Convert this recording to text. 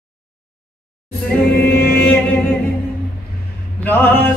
से।